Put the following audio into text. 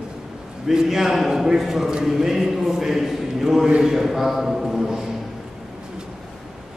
Vediamo questo avvenimento che il Signore ci ha fatto conoscere.